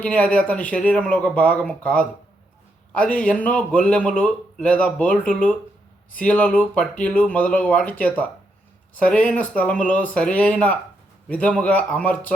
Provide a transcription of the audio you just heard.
అది అతని శరీరంలో ఒక భాగము కాదు. అది ఎన్నో గొల్లెములు లేదా బోల్టులు, శీలలు, పట్టీలు మొదలగు వాటి చేత సరైన స్థలములో సరియైన విధముగా.